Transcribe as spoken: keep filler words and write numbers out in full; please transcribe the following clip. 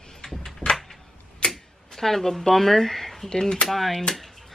Kind of a bummer. Didn't find.